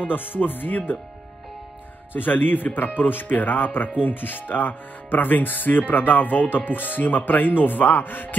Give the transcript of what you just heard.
Da sua vida. Seja livre para prosperar, para conquistar, para vencer, para dar a volta por cima, para inovar. Que